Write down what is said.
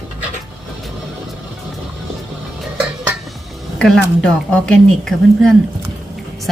กระหล่ำดอกออร์แกนิกค่ะเพื่อนๆ